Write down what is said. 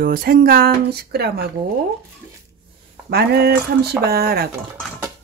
생강 10g하고 마늘 30알하고.